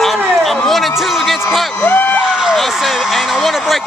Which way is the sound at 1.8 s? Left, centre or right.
Left.